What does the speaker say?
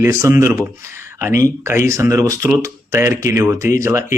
संदर्भ आणि काही संदर्भ स्रोत तयार केले होते, ज्याला.